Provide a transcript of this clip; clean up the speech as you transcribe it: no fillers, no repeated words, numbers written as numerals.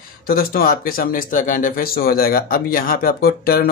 तो दोस्तों आपके सामने इस तरह का इंटरफेस शो हो जाएगा। अब यहाँ पे आपको टर्न